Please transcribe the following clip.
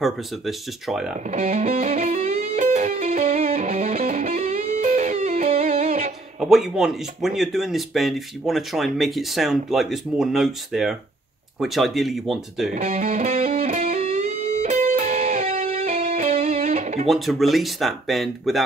Purpose of this, just try that. And what you want is, when you're doing this bend, if you want to try and make it sound like there's more notes there, which ideally you want to do, you want to release that bend without